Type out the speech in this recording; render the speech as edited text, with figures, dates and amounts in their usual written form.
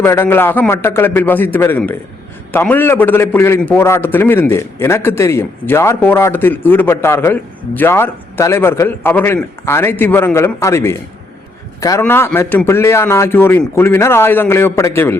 வருடங்களாக மட்டக்களப்பில் வசித்து வருகின்றேன். தமிழீழ விடுதலை புலிகளின் போராட்டத்திலும் இருந்தேன். எனக்கு தெரியும் யார் போராட்டத்தில் ஈடுபட்டார்கள், யார் தலைவர்கள், அவர்களின் அனைத்து விவரங்களும் அறிவேன். கருணா மற்றும் பிள்ளையான் ஆகியோரின் குழுவினர் ஆயுதங்களை ஒப்படைக்கவில்லை.